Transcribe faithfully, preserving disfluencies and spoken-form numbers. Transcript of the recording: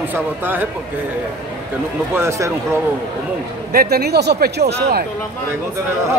Un sabotaje porque, porque no, no puede ser un robo común. Detenido sospechoso hay. Pregúntale a las